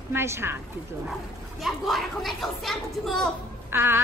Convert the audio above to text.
Mais rápido. E agora, como é que eu sento de novo? Ah,